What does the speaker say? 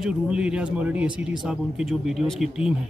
जो rural areas में already ACD साहब उनके जो बीडीओज़ की टीम है।